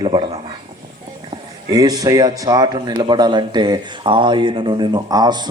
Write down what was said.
నిలబడదామా? యేసయ్య చాటు నిలబడాలంటే ఆయనను నిన్ను.